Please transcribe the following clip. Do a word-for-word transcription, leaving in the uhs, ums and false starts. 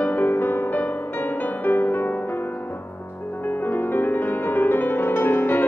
(no speech)